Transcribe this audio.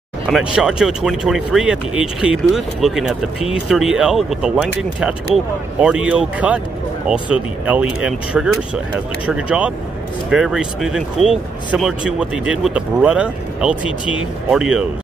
I'm at SHOT Show 2023 at the HK booth looking at the P30L with the Langdon Tactical RDO cut, also the LEM trigger, so it has the trigger job. It's very, very smooth and cool, similar to what they did with the Beretta LTT RDOs.